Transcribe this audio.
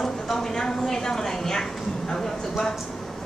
จะต้องไปนั่งเมื่อยนั่งอะไรอย่างเงี้ยเราก็รู้สึกว่า